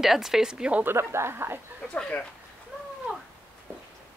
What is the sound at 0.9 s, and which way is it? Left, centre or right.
Speech, right.